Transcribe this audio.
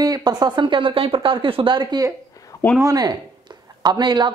प्रशासन के अंदर कई प्रकार के सुधार किए। उन्होंने अपने इलाकों।